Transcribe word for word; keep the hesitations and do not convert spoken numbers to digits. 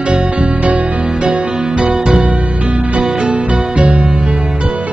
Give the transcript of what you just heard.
(no speech)